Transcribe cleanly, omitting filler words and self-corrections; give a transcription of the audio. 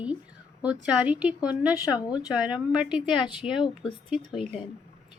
ও চারিটি কন্যাসহ জয়রামবাটিতে আসিয়া উপস্থিত হইলেন।